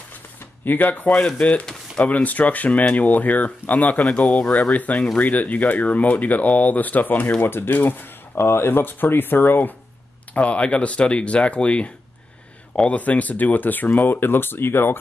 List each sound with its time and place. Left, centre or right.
0.7 s speech: left
10.3 s speech: left